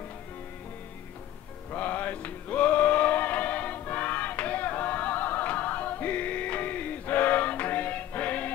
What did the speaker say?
Christ is all. He's everything.